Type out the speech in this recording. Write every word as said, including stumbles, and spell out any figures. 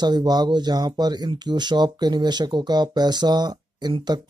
विभाग हो जहां पर इन क्यू शॉप के निवेशकों का पैसा इन तक।